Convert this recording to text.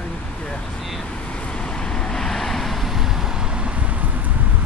Yeah.